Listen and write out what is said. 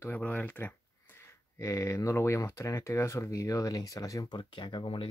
Voy a probar el 3. No lo voy a mostrar en este caso el video de la instalación porque acá, como les